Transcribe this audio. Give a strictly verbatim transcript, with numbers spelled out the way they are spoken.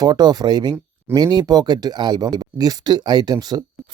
Photo framing, mini pocket album, gift items.